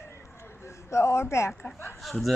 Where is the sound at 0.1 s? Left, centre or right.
Left.